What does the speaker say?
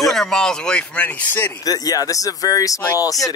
200 miles away from any city. Yeah, this is a very small city.